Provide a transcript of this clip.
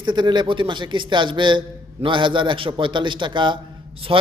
কিস্তিতে নিলে প্রতি মাসে কিস্তি আসবে ৯,১৪৫ টাকা। 6।